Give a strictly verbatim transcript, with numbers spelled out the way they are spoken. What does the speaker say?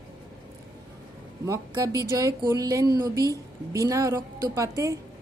মক্কা বিজয় করলেন নবী বিনা রক্তপাতে।